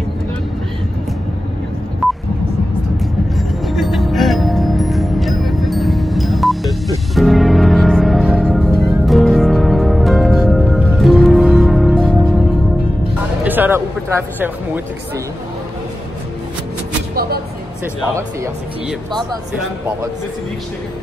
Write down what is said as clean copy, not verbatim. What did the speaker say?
Ich war Uber-Treff war einfach Mutter. Sie war Baba. Sie war Baba, ich habe sie geliebt. Baba. Sie war Baba. Wir sind eingestiegen.